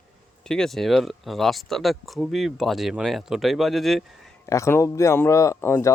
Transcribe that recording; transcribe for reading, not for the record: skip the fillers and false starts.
ঠিক আছে। এবার রাস্তাটা খুবই বাজে, মানে এতটাই বাজে যে এখনও অবধি আমরা।